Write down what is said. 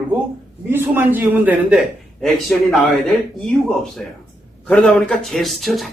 미소만 지으면 되는데 액션이 나와야 될 이유가 없어요. 그러다 보니까 제스처.